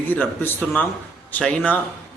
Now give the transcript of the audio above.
రప్పిస్తున్నాం. China.